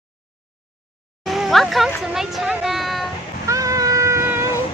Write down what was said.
Welcome to my channel. Hi!